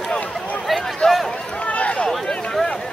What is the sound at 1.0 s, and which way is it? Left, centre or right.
Run, left.